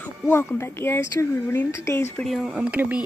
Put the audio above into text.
Welcome back, guys, to another video. In today's video, I'm gonna be